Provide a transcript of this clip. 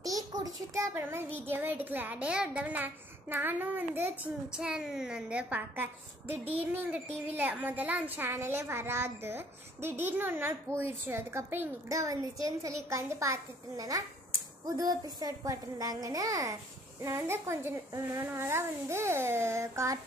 Tea குடிச்சிட்டு அப்புறமா வீடியோவே எடுக்கல. அதே ஒரு தடவை நானும் வந்து சின்சான் வந்து பார்க்க திடீர்னு எங்கள் டிவியில் முதல்ல அந்த சேனலே வராது, திடீர்னு ஒரு நாள் போயிடுச்சு. அதுக்கப்புறம் இன்னைக்கு தான் வந்துச்சுன்னு சொல்லி உட்காந்து பார்த்துட்டு இருந்தேன்னா புது எபிசோட் போட்டிருந்தாங்கன்னு நான் வந்து கொஞ்சம் 3 நாளாக வந்து.